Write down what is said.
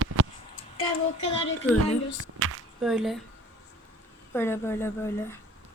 Galiba o kadar yakından Böyle. göster. Böyle. Böyle böyle böyle.